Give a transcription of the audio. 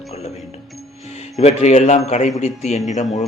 கொள்ள வேண்டும். இவற்றையெல்லாம் கடைபிடித்து என்னிடம்.